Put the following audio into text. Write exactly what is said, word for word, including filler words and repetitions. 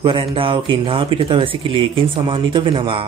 වරැන්ඩාවකින් හා පිටත වැසිකිළියකින් සමන්විත වෙනවා.